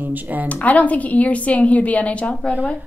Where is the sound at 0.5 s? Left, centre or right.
Left.